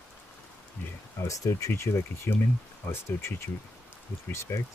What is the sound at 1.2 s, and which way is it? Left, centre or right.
Speech, left.